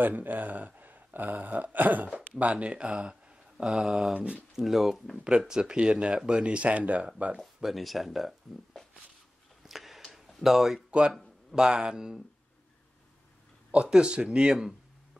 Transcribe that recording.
បាទនេះលោកព្រឹទ្ធសភា Bernie Sanders បាទ Bernie Sanders ដោយគាត់បានឧទ្ទិសនាម។